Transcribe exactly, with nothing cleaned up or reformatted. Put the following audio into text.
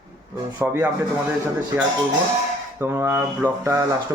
তো সবই আপডেট তোমাদের সাথে শেয়ার করব। তোমরা ব্লগটা লাস্ট।